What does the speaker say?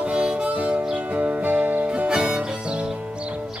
(no speech)